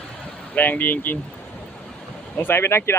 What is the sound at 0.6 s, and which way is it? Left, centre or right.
Speech, left.